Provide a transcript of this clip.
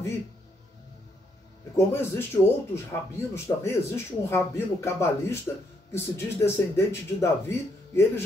E como existem outros rabinos também, existe um rabino cabalista que se diz descendente de Davi, e ele